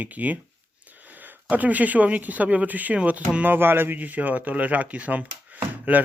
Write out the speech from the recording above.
Oczywiście siłowniki sobie wyczyścimy, bo to są nowe, ale widzicie, o, to leżaki są.